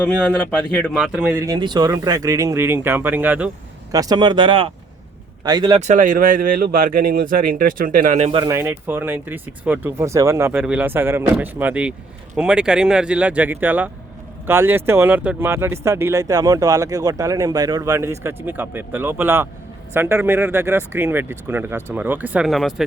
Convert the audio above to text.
917 మాత్రమే తిరిగింది. Showroom track reading, reading tampering కాదు. కస్టమర్ ధర 5,25,000, బార్గెనింగ్ ఉంది సార్. ఇంట్రెస్ట్ ఉంటే నా నెంబర్ 9849364247. నా పేరు విలాసాగరం రమేష్. మాది ఉమ్మడి కరీంనగర్ జిల్లా, జగిత్యాల. కాల్ చేస్తే ఓనర్ తోటి మాట్లాడిస్తా. డీల్ అయితే అమౌంట్ వాళ్ళకే కొట్టాలి. నేను బై రోడ్ బండి తీసుకొచ్చి మీకు అప్పచెప్తా. లోపల సెంటర్ మిర్రర్ దగ్గర స్క్రీన్ పెట్టించుకున్నాడు customer. Okay sir, నమస్తే.